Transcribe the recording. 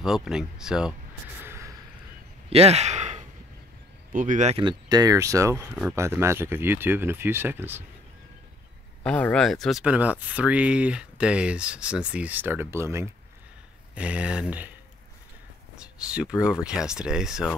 Opening. So yeah, we'll be back in a day or so, or by the magic of YouTube in a few seconds. All right, so it's been about 3 days since these started blooming, and it's super overcast today, so